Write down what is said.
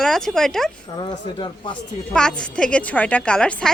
Colour আছে কয়টা? Colour আছে এটার 5 থেকে 5 থেকে 6টা কালার।